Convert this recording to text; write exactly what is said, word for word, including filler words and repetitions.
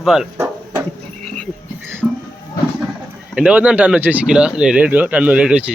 రూపాయలు. ఎంత పోతుందండి టన్ను వచ్చేసి? Kilo rate, ton rate వచ్చేసి.